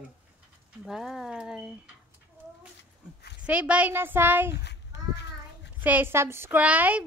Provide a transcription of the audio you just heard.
Bye. Say bye na, Sai. Bye. Say subscribe.